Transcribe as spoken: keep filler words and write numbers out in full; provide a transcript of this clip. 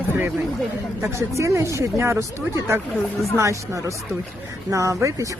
Гривень. Так що ціни щодня ростуть і так значно ростуть на випічку.